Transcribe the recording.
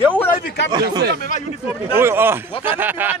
Geuza hivi kamera. Huyu amevaa uniform ni nani? Huyo, oh. Wavalia miwani.